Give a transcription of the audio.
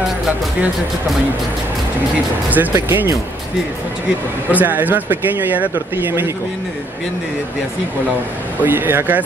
La tortilla es de este tamañito, chiquitito. O sea, es pequeño. Sí, son chiquitos. O sea, es más pequeño ya la tortilla en México. Viene de a 5 la hora. Oye, acá.